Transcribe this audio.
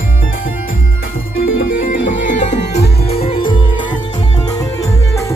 (no speech)